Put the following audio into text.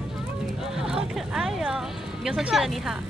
好可爱哟！你要说企鹅你好。